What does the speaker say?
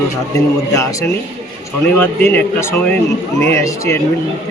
7 দিনের মধ্যে আসেনি। শনিবার দিন একটা সময় মেয়ে এসেছে অ্যাডমিট।